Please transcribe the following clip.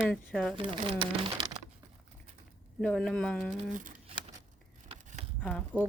Sa noong namang.